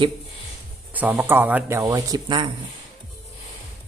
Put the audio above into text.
ลิป สอนประกอบแล้วเดี๋ยวไว้คลิปหน้า